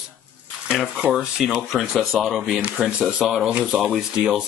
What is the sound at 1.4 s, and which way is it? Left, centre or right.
Speech, centre.